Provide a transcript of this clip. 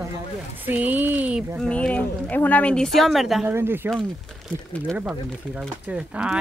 Sí, miren, es una bendición, ¿verdad? Una bendición. Y yo les voy a bendecir a ustedes también.